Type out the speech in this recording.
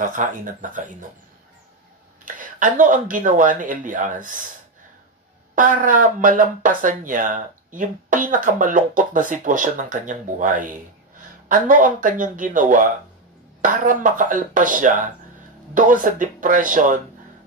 Nakakain at nakainom. Ano ang ginawa ni Elias para malampasan niya yung pinakamalungkot na sitwasyon ng kanyang buhay? Ano ang kanyang ginawa para makaalpas siya doon sa depression?